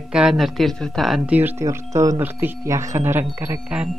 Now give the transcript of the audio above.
Nartirtirta andirti orto nartihti.